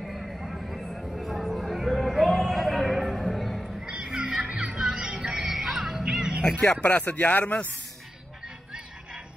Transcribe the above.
Aqui é a Praça de Armas.